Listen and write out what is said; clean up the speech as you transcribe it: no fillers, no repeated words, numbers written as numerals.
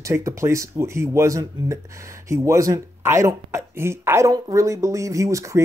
Take the place. He wasn't. I don't really believe he was created.